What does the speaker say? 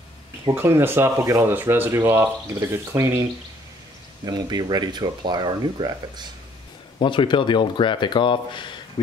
We'll clean this up, we'll get all this residue off, give it a good cleaning, then we'll be ready to apply our new graphics. Once we peel the old graphic off, we